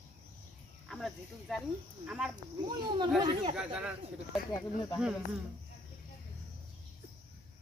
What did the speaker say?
আমরা যেটুকু জানি আমার।